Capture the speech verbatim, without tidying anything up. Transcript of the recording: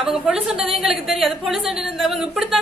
அவங்க போலீஸ்ன்றது எங்களுக்கு தெரியாது. போலீஸ் இருந்தவங்க இப்படித்தான்.